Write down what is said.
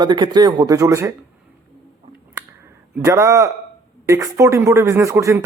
আপনাদের ক্ষেত্রে হতে চলেছে। যারা এক্সপোর্ট ইম্পোর্টের বিজনেস করছেন।